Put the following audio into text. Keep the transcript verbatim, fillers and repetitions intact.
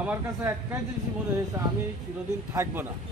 আমার কাছে একটাই জিনিস মনে হয়েছে, আমি চিরদিন থাকবো না।